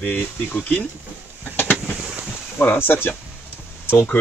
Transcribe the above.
Les coquines. Voilà, ça tient. Donc